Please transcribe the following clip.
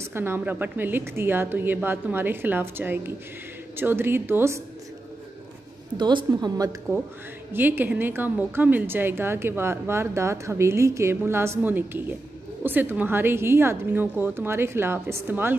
इसका नाम रपट में लिख दिया तो ये बात तुम्हारे ख़िलाफ़ जाएगी। चौधरी दोस्त मोहम्मद को ये कहने का मौका मिल जाएगा कि वारदात हवेली के मुलाजमों ने की है। उसे तुम्हारे ही आदमियों को तुम्हारे ख़िलाफ़ इस्तेमाल।